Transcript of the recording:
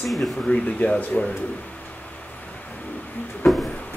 Seated for reading of God's Word.